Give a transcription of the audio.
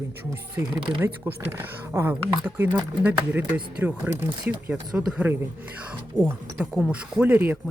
Чомусь цей гребінець коштує. А, він такий набір іде з трьох гребінців 500 гривень. О, в такому ж кольорі, як ми.